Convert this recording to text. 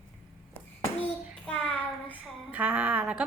มีกาวนะคะ ค่ะ แล้วก็